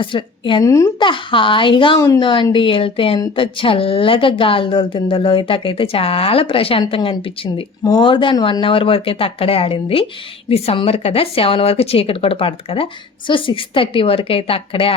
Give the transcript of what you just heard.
అసలు ఎంత హాయిగా ఉందో అండి వెళ్తే, ఎంత చల్లగా గాలి తోలుతుందో. లోహితకైతే చాలా ప్రశాంతంగా అనిపించింది. More than 1 hour వరకు అయితే అక్కడే ఆడింది. ఇది సమ్మర్ కదా, 7 వరకు చీకటి కూడా పడుతుంది కదా, సో 6:30 వరకు అయితే అక్కడే.